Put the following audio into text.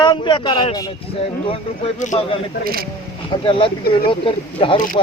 बेकार आहे. 2 रुपये बी मागा नाही. हॉटेलला गेलो तर 10 रुपये.